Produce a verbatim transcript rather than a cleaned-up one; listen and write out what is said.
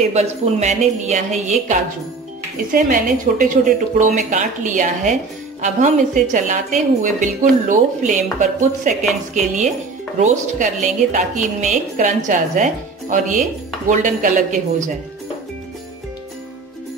Tablespoon मैंने लिया है ये काजू। इसे मैंने छोटे छोटे टुकड़ों में काट लिया है। अब हम इसे चलाते हुए बिल्कुल लो फ्लेम पर कुछ सेकंड्स के लिए रोस्ट कर लेंगे ताकि इनमें एक क्रंच आ जाए और ये गोल्डन कलर के हो जाए।